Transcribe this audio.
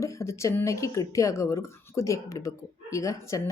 ಅದು ಚೆನ್ನಾಗಿ ಗಟ್ಟಿ ಆಗೋವರೆಗೂ ಕುದಿಯಕ್ಕೆ ಬಿಡಬೇಕು. ಈಗ ಚೆನ್ನಾಗಿ.